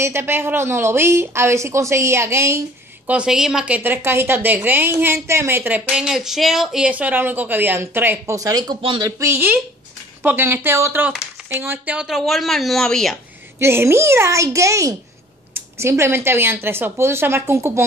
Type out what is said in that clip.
Este perro no lo vi. A ver si conseguía Gain. Conseguí más que tres cajitas de Gain, gente. Me trepé en el shell y eso era lo único que habían. Tres. Por usar el cupón del PG. Porque en este otro Walmart no había. Yo dije: "Mira, hay Gain". Simplemente habían tres. So, pude usar más que un cupón.